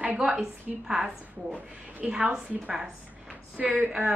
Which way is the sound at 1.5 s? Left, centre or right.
Right.